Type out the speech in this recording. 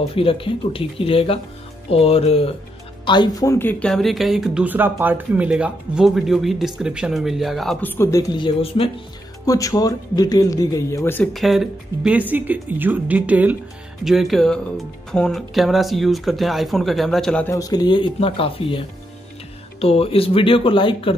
Of ही रखें तो ठीक ही रहेगा। और आईफोन के कैमरे का एक दूसरा पार्ट भी मिलेगा, वो वीडियो भी डिस्क्रिप्शन में मिल जाएगा, आप उसको देख लीजिएगा, उसमें कुछ और डिटेल दी गई है। वैसे खैर बेसिक डिटेल जो एक फ़ोन कैमरा से यूज़ करते हैं, आईफोन का कैमरा चलाते हैं, उसके लिए इतना काफ़ी है। तो इस वीडियो को लाइक कर।